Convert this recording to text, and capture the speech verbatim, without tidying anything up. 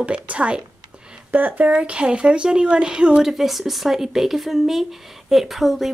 Bit tight, but they're okay. If there was anyone who ordered this that was slightly bigger than me, it probably